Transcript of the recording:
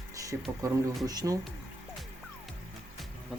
Ще покормлю вручну.